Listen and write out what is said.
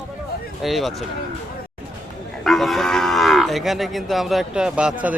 এই বাচ্চাটা। দর্শক, এখানে কিন্তু আমরা একটা বাচ্চা।